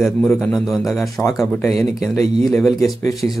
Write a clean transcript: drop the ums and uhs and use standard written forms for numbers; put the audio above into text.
13ಕ್ಕೆ 11 ಅಂದಾಗ ಶಾಕ್ ಆಗ್ಬಿಟ್ಟೆ. ಏನಕ್ಕೆ ಅಂದರೆ ಈ ಲೆವೆಲ್ಗೆ ಸ್ಪೇಷಿಯಸ್.